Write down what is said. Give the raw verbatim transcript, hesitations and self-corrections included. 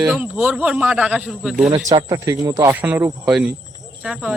একদম ভোর ভোর মা ডাকা শুরু করে। দোনের চারটা ঠিক মতো আশানুরূপ হয়নি। চার পাওয়া।